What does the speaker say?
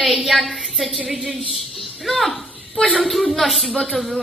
Jak chcecie wiedzieć, no, poziom trudności, bo to było.